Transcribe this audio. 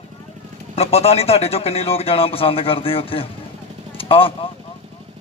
ہن پتہ نہیں تہاڈے چوں کنے لوک جانا پسند کردے اوتھے۔ ہاں۔